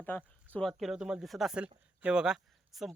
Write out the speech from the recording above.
आता सुरुवात केलं, तुम्हाला दिसत असेल. हे बघा.